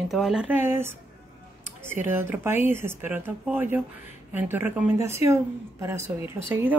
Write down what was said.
En todas las redes. Si eres de otro país, espero tu apoyo en tu recomendación para subir los seguidores.